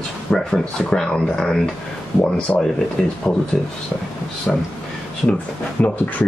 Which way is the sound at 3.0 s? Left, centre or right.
Left.